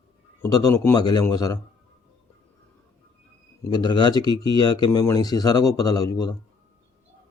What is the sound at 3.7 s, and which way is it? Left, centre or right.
Speech, centre.